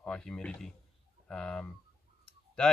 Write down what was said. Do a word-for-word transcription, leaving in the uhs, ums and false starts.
High humidity um, day.